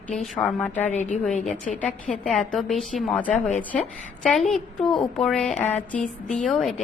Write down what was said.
শর্মাটা ready হয়ে গেছে। এটা খেতে এত বেশি মজা হয়েছে, চাইলে একটু উপরে চিজ দিয়েও এটা।